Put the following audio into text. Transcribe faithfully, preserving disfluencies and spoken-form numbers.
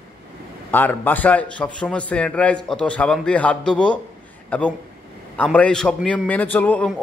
আর বাসায় সবসময় স্যানিটাইজ অথবা সাবান দিয়ে হাত ধোবো এবং আমরা এই সব নিয়ম মেনে চলবো এবং।